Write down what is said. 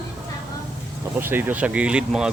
Tapos dito sa gilid mga